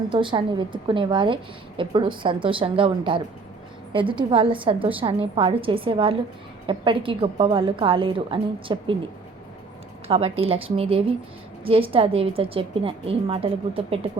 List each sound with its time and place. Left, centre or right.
0.1 s a woman's voice: right
10.1 s a woman's voice: right